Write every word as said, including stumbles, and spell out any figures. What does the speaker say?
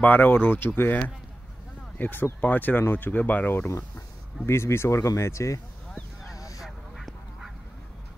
बारह ओवर हो चुके हैं, एक सौ पाँच रन हो चुके हैं बारह ओवर में। बीस बीस ओवर का मैच है।